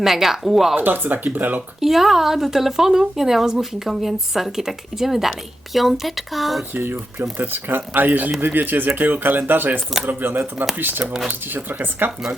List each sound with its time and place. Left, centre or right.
0.0 s a woman's voice: centre
0.8 s speech: right
1.8 s a woman's voice: centre
6.7 s speech: right
11.0 s speech: centre
11.3 s speech: right